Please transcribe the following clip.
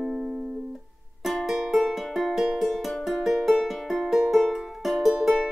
(no speech)